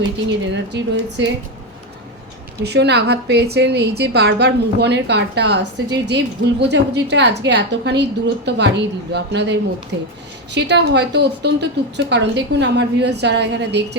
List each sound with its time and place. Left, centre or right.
0.3 s a woman's voice: right
2.6 s a woman's voice: right